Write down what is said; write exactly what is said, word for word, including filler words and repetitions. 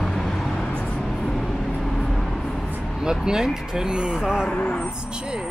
Մտնենք, թե նու Խառնած, չէ։